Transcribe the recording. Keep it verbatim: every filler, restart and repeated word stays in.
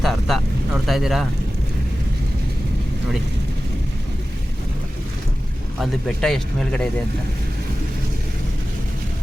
ಅರ್ಥ. ನೋಡ್ತಾ ಇದ್ದೀರಾ ನೋಡಿ, ಅದು ಬೆಟ್ಟ ಎಷ್ಟು ಮೇಲ್ಗಡೆ ಇದೆ ಅಂತ.